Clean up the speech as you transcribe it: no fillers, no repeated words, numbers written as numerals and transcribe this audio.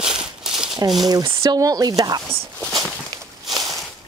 And they still won't leave the house.